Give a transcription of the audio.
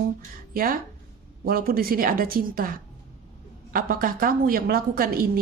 ya. Walaupun di sini ada cinta. Apakah kamu yang melakukan ini?